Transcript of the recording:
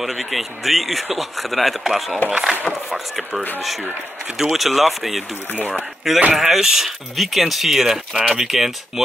Wat een weekendje. 3 uur lang gedraaid in plaats van anderhalf uur. What the fuck is gebeurd in de schuur? If you do what you love, then you do it more. Nu lekker naar huis. Weekend vieren. Nou, weekend.